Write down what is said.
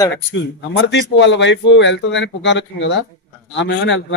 Excuse, Amardeep వాళ్ళ wife వెళ్తుందని పుకారు వచ్చింది కదా, ఆమె ఏమైనా వెళ్తున్నారు?